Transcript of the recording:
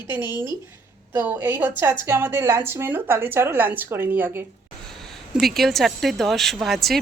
নেইনি। তো এই হচ্ছে আজকে আমাদের লাঞ্চ মেনু। তাহলে চলো লাঞ্চ করে নিই আগে। বিকেল 4:10 বাজে।